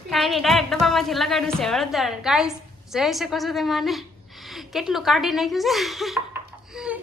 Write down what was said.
કાંઈ નહીં, ડાયરેક્ટ ડબ્બામાંથી લગાડ્યું છે હળદર. ગાઈસ, જોઈ શકો છો તમે આને કેટલું કાઢી નાખ્યું છે.